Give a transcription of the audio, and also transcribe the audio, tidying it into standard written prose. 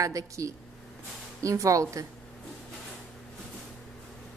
Aqui em volta.